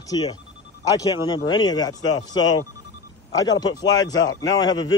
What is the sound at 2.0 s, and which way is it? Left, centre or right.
Speech, left.